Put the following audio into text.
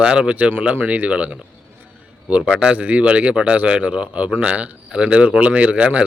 பாரபட்சம் இல்லாமல் நீதி வழங்கணும். ஒரு பட்டாசு தீபாவளிக்கே பட்டாசு வாங்கிட்டு வரோம் அப்படின்னா 2 பேர் குழந்தைங்க இருக்காங்கன்னா.